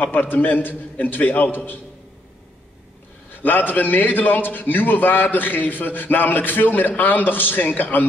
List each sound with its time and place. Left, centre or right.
0.0 s a man's voice: left
3.3 s a man's voice: left